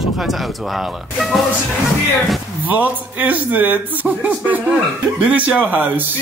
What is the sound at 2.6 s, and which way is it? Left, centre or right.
Speech, right.